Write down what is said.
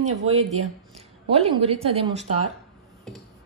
Nevoie de o linguriță de muștar.